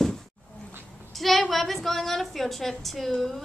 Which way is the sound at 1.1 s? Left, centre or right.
Centre.